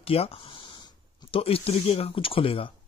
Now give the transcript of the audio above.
किया तो इस तरीके का कुछ खुलेगा।